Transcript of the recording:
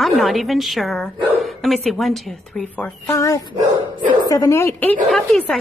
I'm not even sure. Let me see. 1, 2, 3, 4, 5, 6, 7, 8. 8 puppies, I